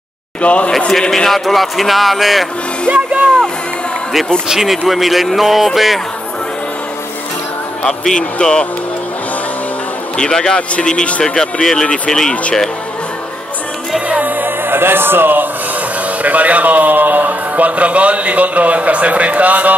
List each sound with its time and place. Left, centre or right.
0.4 s a man's voice: left
0.7 s speech: centre
1.4 s speech: centre
2.9 s speech: right
4.5 s speech: centre
7.8 s speech: centre
10.1 s speech: centre
14.2 s music: right
16.2 s a man's voice: right